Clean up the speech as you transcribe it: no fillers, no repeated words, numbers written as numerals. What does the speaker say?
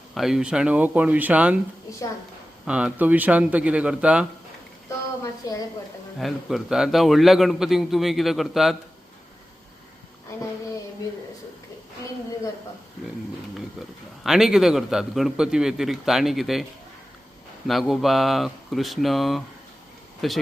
आयुष. आनी हो कोण, विशांत? ईशांत. आं, तो विशांत कितें करता? तो मातशी हेल्प करता. हेल्प करता. आतां व्हडल्या गणपतीक तुमी कितें करतात? आनी क्लीन बीन करपाक. क्लीन करता. आनी कितें करतात गणपती व्यतिरिक्त? आनी कितें? नागोबा, कृष्ण तशें.